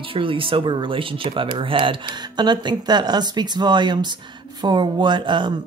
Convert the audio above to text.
Truly sober relationship I've ever had. And I think that speaks volumes for what